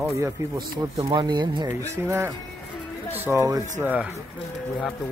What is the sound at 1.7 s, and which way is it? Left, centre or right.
Speech, right.